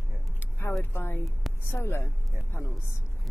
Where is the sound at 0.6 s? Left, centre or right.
Left.